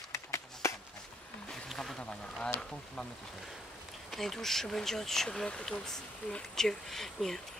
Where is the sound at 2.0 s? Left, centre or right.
Centre.